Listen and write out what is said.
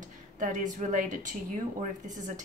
that is related to you, or if this is a